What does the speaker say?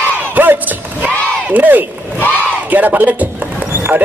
H, Knee. Get up, alert.